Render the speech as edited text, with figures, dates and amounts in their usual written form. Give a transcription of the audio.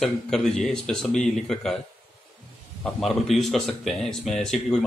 कर दीजिए, इस पर सभी लिख रखा है, आप मार्बल पे यूज़ कर सकते हैं। इसमें एसिड की कोई।